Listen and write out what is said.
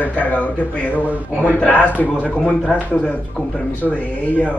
El cargador, qué pedo, güey. ¿Cómo entraste, güey? O sea, ¿cómo entraste? O sea, con permiso de ella.